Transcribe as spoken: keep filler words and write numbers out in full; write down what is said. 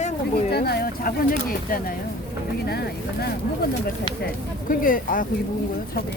여기 있잖아요. 자본 여기 있잖아요. 여기나 이거나 묵은 걸 사셔야지. 그게 아 그게 묵은 거예요? 자본.